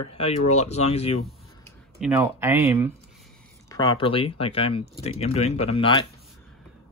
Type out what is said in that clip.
How you roll it, as long as you, you know, aim properly, like I'm thinking I'm doing, but I'm not.